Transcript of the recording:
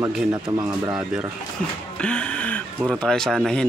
Mag-hen na to, mga brother. Puro tayo sana hen.